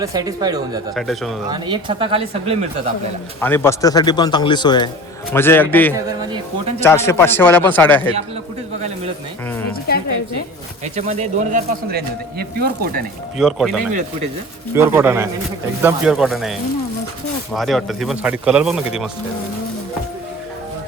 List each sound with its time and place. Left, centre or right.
0.0 s speech: centre
0.9 s a man's voice: centre
1.5 s speech: centre
3.4 s a man's voice: centre
10.9 s speech: right
13.4 s a man's voice: centre